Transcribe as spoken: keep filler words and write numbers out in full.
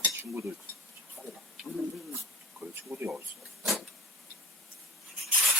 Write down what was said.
친구들 착하더라. 그 친구들이 어딨어?